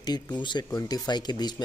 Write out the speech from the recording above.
22 से 25 के बीच में।